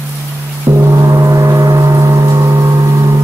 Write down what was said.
(no speech)